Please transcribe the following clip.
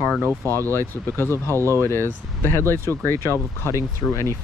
Car, no fog lights, but because of how low it is, the headlights do a great job of cutting through any